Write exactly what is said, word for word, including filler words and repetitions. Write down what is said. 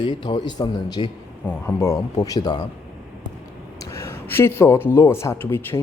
더 있었는지 어, 한번 봅시다. She thought laws had to be changed.